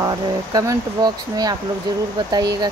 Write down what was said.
और comment box में आप लोग ज़रूर बताइएगा।